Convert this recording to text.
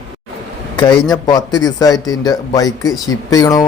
കഴിഞ്ഞ 10 ദിവസമായിട്ട് എന്റെ ബൈക്ക് ഷിപ്പ് ചെയ്യണോ.